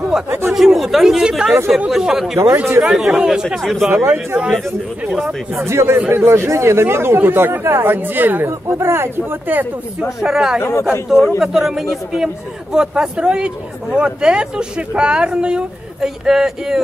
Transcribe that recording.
Вот. Ну почему? Там нету детской площадки. Давайте сделаем предложение на минуту так, отдельно. Убрать вот эту всю шарагину контору, которой мы не спим, вот построить вот эту шикарную.